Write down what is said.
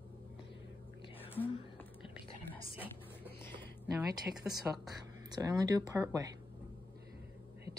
Okay, I'm gonna be kind of messy. Now I take this hook, so I only do it part way. I